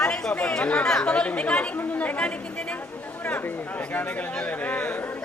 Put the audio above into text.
Mechanical engineering.